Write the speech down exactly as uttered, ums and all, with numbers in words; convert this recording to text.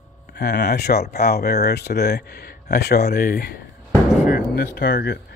And I shot a pile of arrows today. I shot a shooting this target.